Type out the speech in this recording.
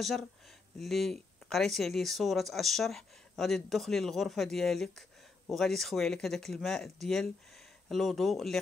اللي قريتي عليه سورة الشرح، غادي تدخلي للغرفة ديالك وغادي تخوي عليك هذاك الماء ديال الوضوء اللي.